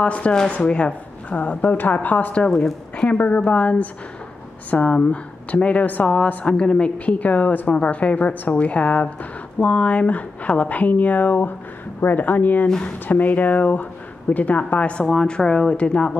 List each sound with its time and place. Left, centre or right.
0.0 s a woman's voice: left